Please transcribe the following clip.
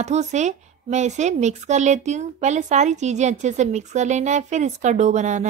हाथों से मैं इसे मिक्स कर लेती हूँ। पहले सारी चीज़ें अच्छे से मिक्स कर लेना है, फिर इसका डो बनाना है।